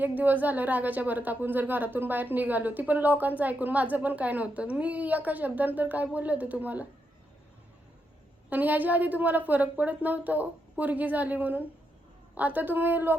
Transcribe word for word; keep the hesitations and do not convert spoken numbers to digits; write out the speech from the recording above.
एक दिवस झालं रागाच्या भरात आपण जर घरातून बाहेर निघालो, ती पण लोकांचं ऐकून. माझं पण काय नव्हतं. मी एका शब्दांतर काय बोलले होते तुम्हाला? आणि ह्याच्या आधी तुम्हाला फरक पडत नव्हता हो, पोरगी झाली म्हणून. आता तुम्ही लोक.